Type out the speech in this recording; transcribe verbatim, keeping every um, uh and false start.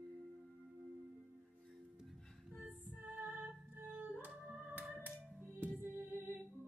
The scepter.